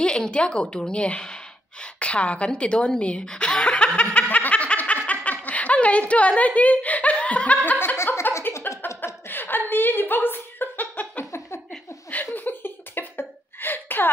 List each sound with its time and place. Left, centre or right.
0.0 s a woman's voice: centre
3.0 s chuckle: centre
4.4 s snicker: left
7.8 s chuckle: left
9.3 s a sound: left
12.4 s cough: left